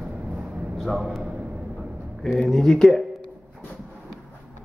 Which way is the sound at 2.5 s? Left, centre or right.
Centre.